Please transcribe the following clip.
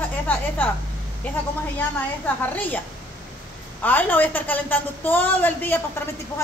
Esa, ¿cómo se llama? Esa jarrilla. Ay, la voy a estar calentando todo el día para estarme tipo.